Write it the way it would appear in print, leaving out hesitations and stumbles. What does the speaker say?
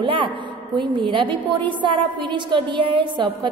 बोला, कोई मेरा भी पोरिज सारा फिनिश कर दिया है, सब।